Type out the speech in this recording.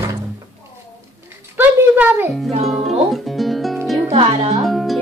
Bunny rabbit. No. You gotta.